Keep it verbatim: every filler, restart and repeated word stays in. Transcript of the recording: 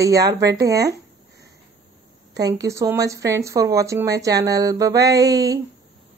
तैयार बैठे हैं। Thank you so much friends for watching my channel. Bye bye.